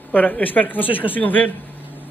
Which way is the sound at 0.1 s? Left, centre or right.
Left.